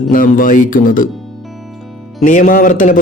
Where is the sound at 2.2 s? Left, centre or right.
Left.